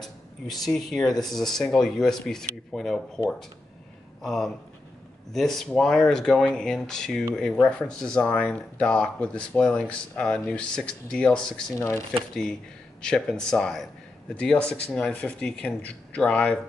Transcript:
You see here, this is a single USB 3.0 port. This wire is going into a reference design dock with DisplayLink's new DL6950 chip inside. The DL6950 can drive